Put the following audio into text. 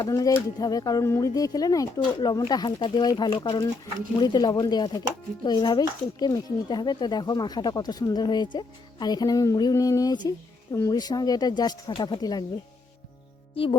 অনুযায়ী দিতে হবে, কারণ মুড়ি দিয়ে খেলে না একটু লবণটা হালকা দেওয়াই ভালো, কারণ মুড়িতে লবণ দেওয়া থাকে। তো এইভাবেই চটকে মেখে নিতে হবে। তো দেখো মাখাটা কত সুন্দর হয়েছে। আর এখানে আমি মুড়িও নিয়ে নিয়েছি। তো মুড়ির সঙ্গে এটা জাস্ট ফাটাফাটি লাগবে। কি।